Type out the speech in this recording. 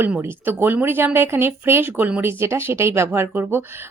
গোলমরিচ। তো গোলমরিচ আমরা এখানে ফ্রেশ গোলমরিচ যেটা সেটাই ব্যবহার করব।